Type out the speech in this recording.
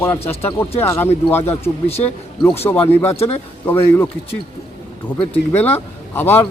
করার চেষ্টা করছে আগামী 2024-এ লোকসভা নির্বাচনে। তবে এগুলো কিছু ঢোপে টিকবে না। আবার।